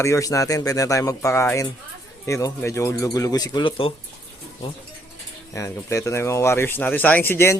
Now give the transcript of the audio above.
Warriors natin, pwede na tayo magpakain. Yun oh, medyo lugo-lugo si Kulot oh. Oh. Ayan, kompleto na yung mga warriors natin. Sayang si Jen.